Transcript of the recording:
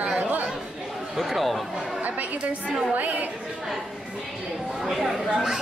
Look. Look at all of them. I bet you they're Snow White.